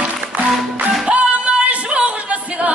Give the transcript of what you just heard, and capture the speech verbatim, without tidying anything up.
Há mais burros na cidade.